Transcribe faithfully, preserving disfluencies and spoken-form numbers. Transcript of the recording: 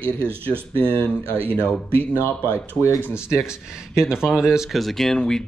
It has just been, uh, you know, beaten up by twigs and sticks hitting the front of this, because again, we